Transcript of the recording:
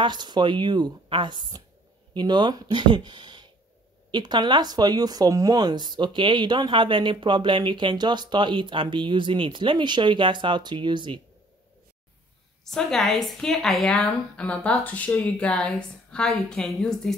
Last for you, as you know, it can last for you for months. Okay, you don't have any problem. You can just store it and be using it. Let me show you guys how to use it. So guys, here I am. I'm about to show you guys how you can use this.